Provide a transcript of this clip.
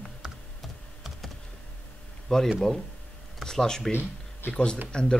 Variable slash bin, because under